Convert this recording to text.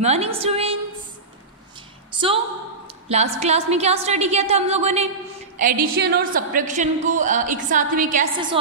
Morning students. So last class में क्या study किया था हम लोगों ने? एडिशन और सब्ट्रैक्शन को एक साथ में कैसे।